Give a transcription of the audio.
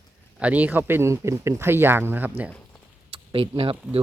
อันนี้เขาเป็นไผ่ยางนะครับ เนี่ย ปิดนะครับดู